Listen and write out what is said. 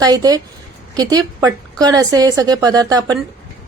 इथे किती पटकन असे हे सगळे पदार्थ आपण.